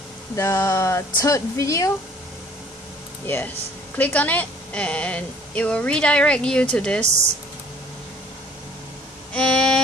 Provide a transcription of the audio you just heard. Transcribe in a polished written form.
The third video. Yes, click on it and it will redirect you to this. And